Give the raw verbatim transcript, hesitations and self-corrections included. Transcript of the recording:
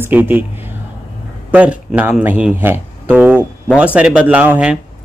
की थी, पर नाम नहीं है। तो बहुत सारे बदलाव हैं।